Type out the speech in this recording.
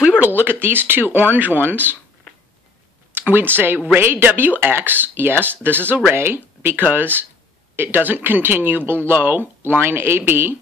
If we were to look at these two orange ones, we'd say ray WX, yes, this is a ray because it doesn't continue below line AB.